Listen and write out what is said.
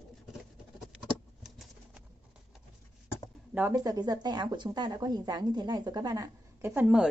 Đó, bây giờ cái dập tay áo của chúng ta đã có hình dáng như thế này rồi các bạn ạ. Cái phần mở.